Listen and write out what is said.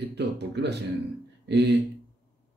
Esto, ¿por qué lo hacen?